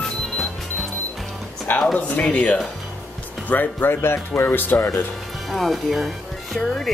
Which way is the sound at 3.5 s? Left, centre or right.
Left.